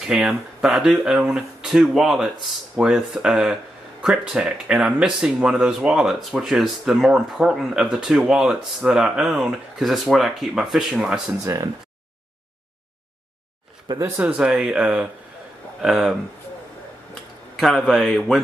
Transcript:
Cam, but I do own two wallets with Kryptek, and I'm missing one of those wallets, which is the more important of the two wallets that I own, because that's what I keep my fishing license in. But this is a kind of a